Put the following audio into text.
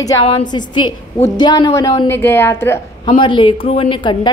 ಜಾವಾನ್ ಸಿಸ್ತಿ ಉದ್ಯಾನವನವನ್ನೇ ಗಯಾತ್ರ ಹಮರ್ ಲೇಕ್ರುವನ್ನೇ ಕಂಡ.